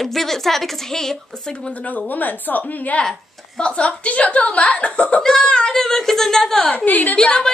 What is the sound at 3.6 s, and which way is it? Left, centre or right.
Speech, left.